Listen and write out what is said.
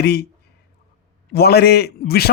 വളരെ.